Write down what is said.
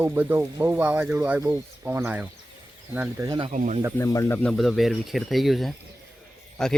બધો બહુ વાવાઝોડું આવ્યું, બહુ પવન આવ્યો, એના લીધે છે ને આખો મંડપને બધો વેર વિખેર થઈ ગયું છે આખી.